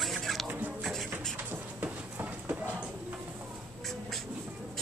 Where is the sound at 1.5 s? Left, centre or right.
Right.